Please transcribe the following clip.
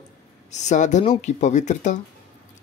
साधनों की पवित्रता।